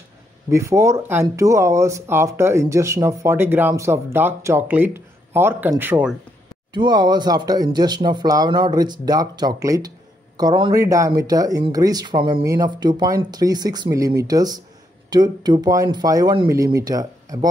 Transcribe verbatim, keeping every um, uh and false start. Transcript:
Before and two hours after ingestion of forty grams of dark chocolate or control. two hours after ingestion of flavonoid-rich dark chocolate, coronary diameter increased from a mean of two point three six millimeters to two point five one millimeters, about